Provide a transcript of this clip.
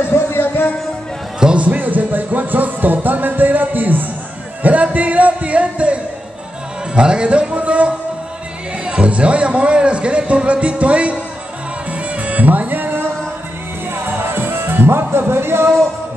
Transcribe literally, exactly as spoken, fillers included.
Acá, dos mil ochenta y cuatro, totalmente gratis. Gratis, gratis, gente. Para que todo el mundo pues se vaya a mover el esqueleto un ratito ahí. Mañana, martes feriado.